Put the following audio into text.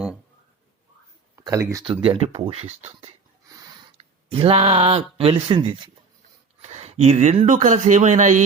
కలిగిస్తుంది, అంటే పోషిస్తుంది. ఇలా వెలిసింది ఇది. ఈ రెండు కలిసి ఏమైనాయి?